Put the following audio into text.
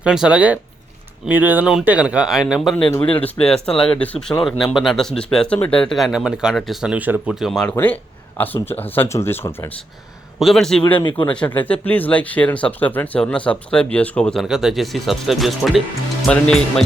Friends, అలాగే మీరు ఏదైనా ఉంటే కనుక ఆయన నెంబర్ నేను వీడియోలో డిస్ప్లే చేస్తాను. అలాగే డిస్క్రిప్షన్లో ఒక నెంబర్ని, అడ్రస్ డిస్ప్లే చేస్తాను. మీరు డైరెక్ట్గా ఆయన నెంబర్ని కాంటాక్ట్ చేస్తాను. అన్ని విషయాలు పూర్తిగా మాట్లాడుకొని ఆ సంచులు తీసుకోండి friends. Okay friends, ఈ వీడియో మీకు నచ్చినట్లయితే please like, share and subscribe friends. ఎవరన్నా సబ్స్క్రైబ్ చేసుకోకపోతే కనుక దయచేసి సబ్స్క్రైబ్ చేసుకోండి. మరిన్ని.